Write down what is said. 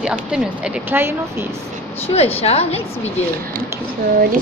Afternoons at the client office. Sure, Shah. Let's begin. So this